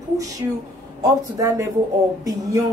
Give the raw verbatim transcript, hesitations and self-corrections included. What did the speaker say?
Push you up to that level or beyond.